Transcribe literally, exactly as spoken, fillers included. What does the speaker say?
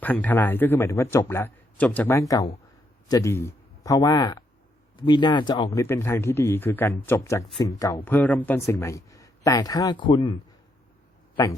พังทลายก็คือหมายถึงว่าจบแล้ว จบจากบ้านเก่า จะดี เพราะว่า วินาศจะออกฤทธิ์เป็นทางที่ดี คือการจบจากสิ่งเก่าเพื่อเริ่มต้นสิ่งใหม่ แต่ถ้าคุณ แต่ง